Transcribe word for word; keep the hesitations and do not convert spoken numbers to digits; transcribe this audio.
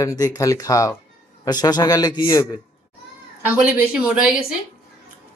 এমনি খালি খাও, আর শশা খেলে কি হবে? আমি বলি বেশি মোটা হয়ে গেছি।